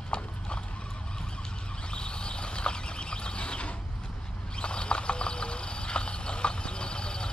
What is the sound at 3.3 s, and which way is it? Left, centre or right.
Mechanisms, left.